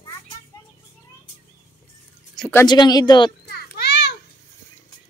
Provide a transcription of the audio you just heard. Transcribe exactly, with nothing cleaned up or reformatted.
Sukan siya kang idot. Wow!